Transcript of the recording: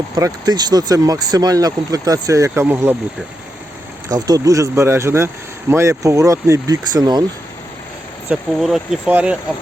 Практично це максимальна комплектація, яка могла бути. Авто дуже збережене, має поворотний біксенон. Це поворотні фари.